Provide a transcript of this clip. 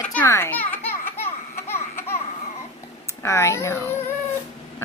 Time. I know.